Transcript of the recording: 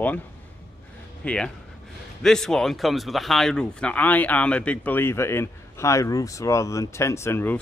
One here. This one comes with a high roof. Now I am a big believer in high roofs rather than tents and roofs.